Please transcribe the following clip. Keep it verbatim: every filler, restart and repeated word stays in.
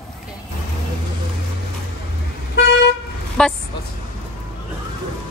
Okay. Bus.